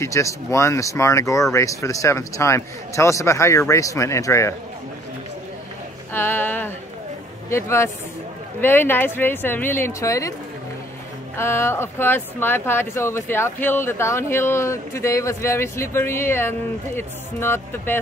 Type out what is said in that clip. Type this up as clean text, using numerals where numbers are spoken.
She just won the Smarna Gora race for the seventh time. Tell us about how your race went, Andrea. It was a very nice race. I really enjoyed it. Of course, my part is always the uphill. The downhill today was very slippery and it's not the best.